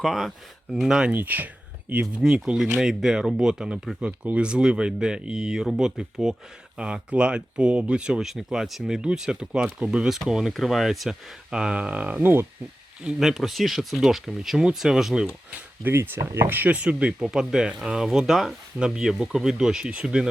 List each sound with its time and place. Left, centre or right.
0.0 s speech: centre
0.7 s speech: centre
1.1 s speech: right
1.9 s speech: right
2.8 s speech: centre
8.2 s speech: centre
10.5 s speech: centre
11.5 s speech: right
12.2 s speech: right
13.1 s speech: centre
15.9 s speech: right
16.6 s speech: right
17.2 s speech: centre